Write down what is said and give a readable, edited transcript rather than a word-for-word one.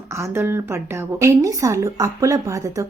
ఆందోళన పడ్డావు, ఎన్నిసార్లు అప్పుల బాధతో.